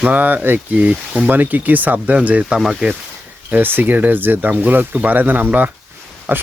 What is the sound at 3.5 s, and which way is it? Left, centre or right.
Speech, right.